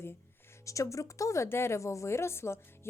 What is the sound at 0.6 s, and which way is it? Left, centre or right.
Speech, left.